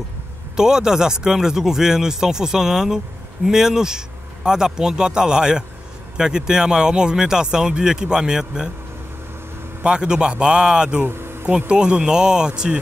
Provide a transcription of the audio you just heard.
Todas as câmeras do governo estão funcionando, menos a da Ponte do Atalaia, que é a que tem a maior movimentação de equipamento, né? Parque do Barbado, Contorno Norte.